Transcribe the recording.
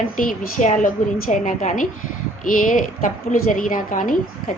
విషయాల గురించి అయినా కానీ, ఏ తప్పులు జరిగినా కానీ.